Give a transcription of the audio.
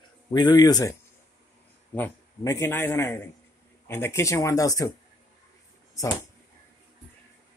We do use it. Look, making nice and everything. And the kitchen one does too. So.